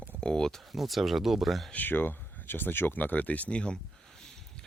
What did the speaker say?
От. Ну, це вже добре, що часничок накритий снігом.